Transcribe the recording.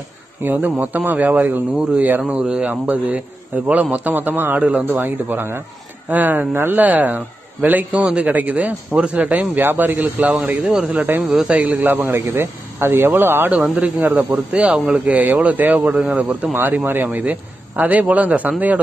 இங்கே வந்து மொத்தமாக வியாபாரிகள் 100, 200, 50 அது போல் மொத்த மொத்தமாக ஆடுகளை வந்து வாங்கிட்டு போகிறாங்க. நல்ல விலைக்கும் வந்து கிடைக்குது. ஒரு சில டைம் வியாபாரிகளுக்கு லாபம் கிடைக்குது, ஒரு சில டைம் விவசாயிகளுக்கு லாபம் கிடைக்குது. அது எவ்வளோ ஆடு வந்திருக்குங்கிறத பொறுத்து, அவங்களுக்கு எவ்வளோ தேவைப்படுதுங்கிறத பொறுத்து மாறி மாறி அமையுது. அதே போல் இந்த சந்தையோட